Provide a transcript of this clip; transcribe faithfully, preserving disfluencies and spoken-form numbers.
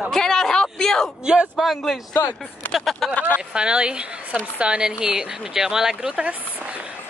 Cannot help you. Your Spanglish sucks. Finally, some sun and heat. Llegamos a las grutas.